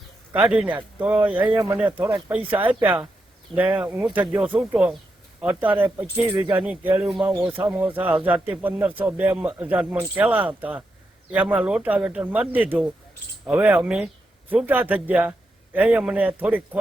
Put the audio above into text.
કાઢી નાખ. તો અહીંયા મને થોડાક પૈસા આપ્યા ને હું થઈ ગયો છૂટો. અત્યારે 25 વીઘાની કેળીમાં ઓછામાં ઓછા 1000થી 1500, 2000 મણ કેળા હતા. એમાં લોટાવેટર મારી દીધું. હવે અમે છૂટા થઈ ગયા. અહીંયા મને થોડીક.